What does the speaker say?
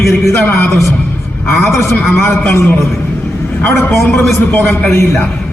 ഇതാണ് ആദർശം. ആദർശം അമാനത്താണെന്ന് പറയുന്നത്. അവിടെ കോംപ്രമൈസിന് പോകാൻ കഴിയില്ല.